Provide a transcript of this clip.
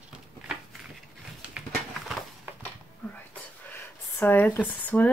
Alright, so this is what